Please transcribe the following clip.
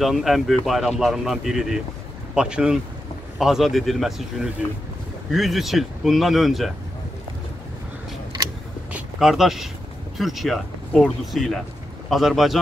Azərbaycanın ən böyük bayramlarından biridir. Bakının azad edilməsi günüdür. 103 il bundan öncə qardaş Türkiyə ordusu ilə Azərbaycan.